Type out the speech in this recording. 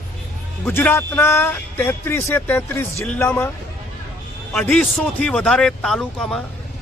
ગુજરાતના 33એ 33 જિલ્લામાં, 250થી વધારે તાલુકામાં.